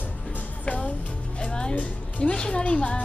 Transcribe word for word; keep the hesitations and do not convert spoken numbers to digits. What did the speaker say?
So, am I？你们去哪里买？